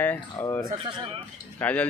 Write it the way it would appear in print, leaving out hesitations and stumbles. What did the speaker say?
और काजल।